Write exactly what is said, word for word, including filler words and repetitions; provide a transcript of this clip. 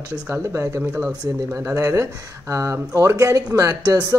Is called biochemical oxygen demand. അതായത് organic matters.